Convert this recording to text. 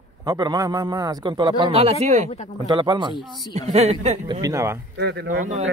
No, pero más, más, más, así con toda la palma. Así ve. Con toda la palma. Sí, sí. De pina va. Espérate, lo voy a mostrar.